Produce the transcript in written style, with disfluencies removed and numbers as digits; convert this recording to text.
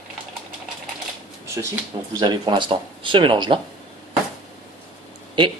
Ceci, donc vous avez pour l'instant ce mélange-là. Et